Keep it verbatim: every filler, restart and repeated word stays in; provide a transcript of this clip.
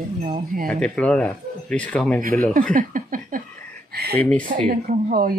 No, yan. Ate Flora, please comment below. We miss you. Kailan kong.